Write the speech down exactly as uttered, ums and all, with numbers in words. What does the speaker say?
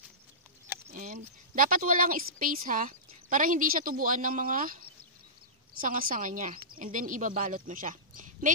And dapat walang space ha, para hindi siya tubuan ng mga sanga-sanga niya. And then ibabalot mo siya. Make